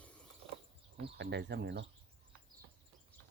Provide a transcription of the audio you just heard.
คันได้ส่ำนี้เนาะ